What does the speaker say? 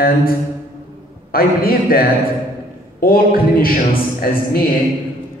And I believe that all clinicians, as me,